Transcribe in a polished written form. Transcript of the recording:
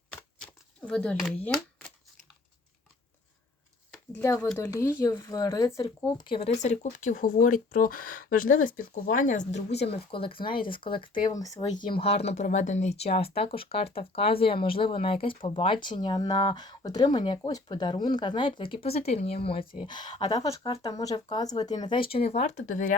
Водолії. Для водоліїв рицарь кубків. Рицарь кубків говорить про важливе спілкування з друзями, знаєте, з колективом своїм, гарно проведений час. Також карта вказує, можливо, на якесь побачення, на отримання якогось подарунка, знаєте, такі позитивні емоції. А також карта може вказувати на те, що не варто довіряти.